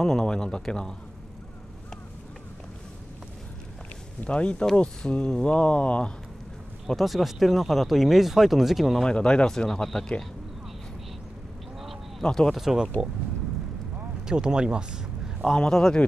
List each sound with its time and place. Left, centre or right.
0.0 s speech: centre
4.2 s speech: left
6.9 s speech: centre
9.0 s speech: centre
12.2 s speech: centre
12.5 s speech: centre
14.2 s speech: centre
15.5 s speech: centre